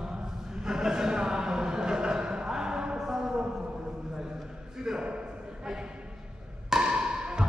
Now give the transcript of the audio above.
あれをサード。